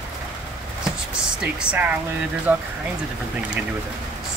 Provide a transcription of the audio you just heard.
Steak salad. There's all kinds of different things you can do with it.